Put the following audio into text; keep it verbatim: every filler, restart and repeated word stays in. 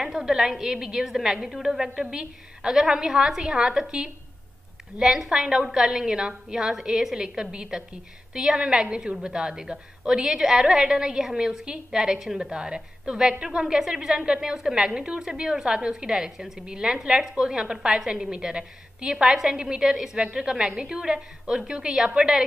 Length of the line A B gives the magnitude of vector B। अगर हम यहाँ से यहाँ तक की length find out कर लेंगे ना, यहाँ से ए से लेकर बी तक की, तो ये हमें मैग्नीट्यूड बता देगा। और ये जो एरो हेड है ना, ये हमें उसकी डायरेक्शन बता रहा है। तो वेक्टर को हम कैसे रिप्रेजेंट करते हैं, उसका मैग्नीट्यूड से भी और साथ में उसकी डायरेक्शन से भी। Length let suppose यहाँ पर फाइव सेंटीमीटर है, तो ये फाइव सेंटीमीटर इस वेक्टर का मैग्नीट्यूड है, और क्योंकि ये अपर डायरेक्शन।